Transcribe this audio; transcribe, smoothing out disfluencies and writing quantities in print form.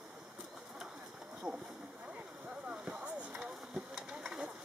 そうかもしれない。